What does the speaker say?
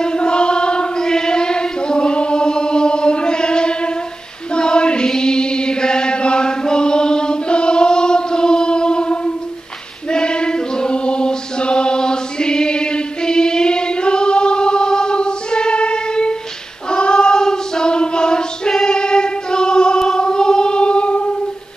Mange tårer når livet var vondt og tungt, men tok så stilt imot seg alt som var spett og vondt.